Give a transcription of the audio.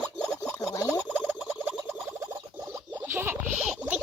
Закриваю.